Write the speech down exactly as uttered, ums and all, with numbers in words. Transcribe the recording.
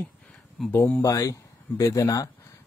Bombay, বেদেনা।